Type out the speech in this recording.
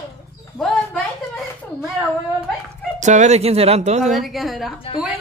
Vos el 20 me dices tú, mero, voy el 20. Saber de quién será entonces. A ver quién será.